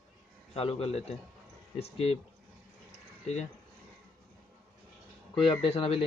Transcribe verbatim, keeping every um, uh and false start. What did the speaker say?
चालू कर लेते हैं, स्किप, ठीक है। कोई अपडेशन अभी।